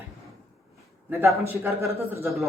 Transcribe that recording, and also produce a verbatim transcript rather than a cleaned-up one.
नाही तर आपण शिकार करतच जगलो.